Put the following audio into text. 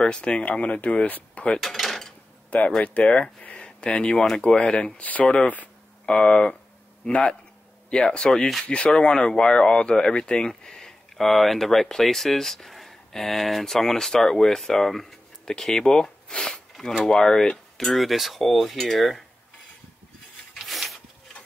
First thing I'm going to do is put that right there. Then you want to go ahead and sort of not, yeah, so you sort of want to wire all the everything in the right places. And so I'm going to start with the cable. You want to wire it through this hole here.